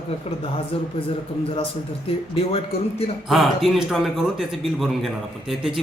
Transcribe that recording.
कडे 10,000 रुपये जर रक्कम जर असेल तर ते डिवाइड करून तीन हां, तीन इन्स्टॉलमेंट करून त्याचे बिल भरून घेणार आपण. त्याची.